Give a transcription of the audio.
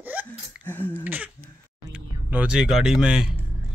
लो जी गाड़ी में।